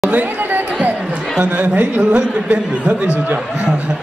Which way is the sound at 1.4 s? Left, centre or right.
Right.